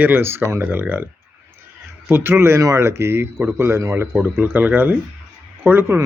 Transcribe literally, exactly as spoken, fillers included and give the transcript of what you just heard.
ఫియర్లెస్గా ఉండగలగాలి. పుత్రులు లేని వాళ్ళకి, కొడుకులు లేని వాళ్ళకి కొడుకులు కలగాలి. కొడుకులు.